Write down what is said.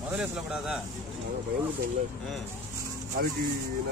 முதலே சொல்லக்கூடாதா? நாங்கள் பயந்துட்டோம்ல. அதுக்கு.